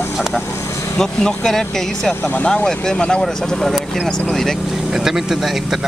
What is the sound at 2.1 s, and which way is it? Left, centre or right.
Speech, left.